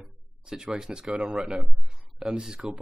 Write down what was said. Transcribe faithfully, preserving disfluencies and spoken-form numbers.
situation that's going on right now. Um, this is called.